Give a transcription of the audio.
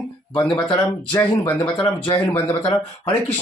Vande Mataram, Joy Hind, Vande Mataram, Joy Hind, Vande Mataram, Hare Krishna.